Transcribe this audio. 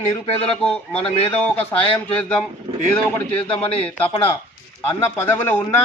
నిరుపేదలకు మనం ఏదో ఒక సాయం చేద్దాం, ఏదో ఒకటి చేద్దామని తపన అన్న పదవిలో ఉన్నా.